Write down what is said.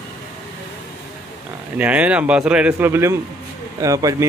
ഞാൻ ambassador Riders ക്ലബിലും.